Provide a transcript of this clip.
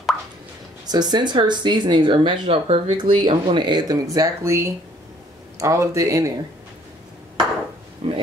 So since her seasonings are measured out perfectly, I'm going to add them exactly all of it in there. I'm going to